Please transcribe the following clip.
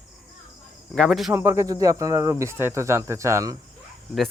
গাভীটি সম্পর্কে যদি আপনারা আরও বিস্তারিত জানতে চান,